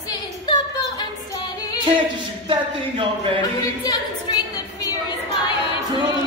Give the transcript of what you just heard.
In the bow and steady. Can't you shoot that thing already? I'm gonna demonstrate that fear is my idea.